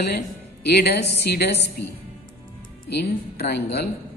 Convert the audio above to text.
A dash C dash P in triangle.